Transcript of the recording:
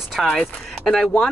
Ties, and I want